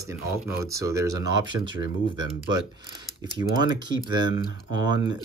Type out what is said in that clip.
In alt mode, so there's an option to remove them, but if you want to keep them on